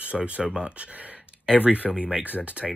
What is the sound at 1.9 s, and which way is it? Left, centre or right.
Speech, centre.